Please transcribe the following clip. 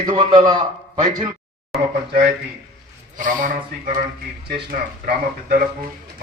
500 పైచిల్ గ్రామ పంచాయతీ ప్రమాణ స్వీకారానికి విచ్చేసిన గ్రామ పెద్దలకు.